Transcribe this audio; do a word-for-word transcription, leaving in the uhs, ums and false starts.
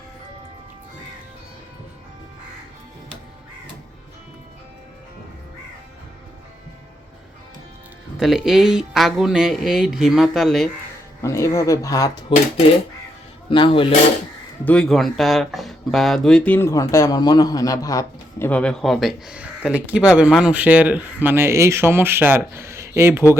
তাহলে এই আগুনে এই ঢিমাতালে মানে এভাবে ভাত হইতে না হলেও দুই ঘন্টা বা দুই তিন ঘন্টায় আমার মনে হয় না ভাত এভাবে হবে। তাহলে কিভাবে মানুষের মানে এই সমস্যার এই ভোগ।